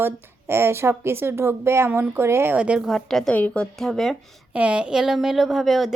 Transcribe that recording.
সব কিছু ঢুকবে এমন করে ওদের ঘরটা তৈরি করতে হবে। এলোমেলোভাবে ওদের।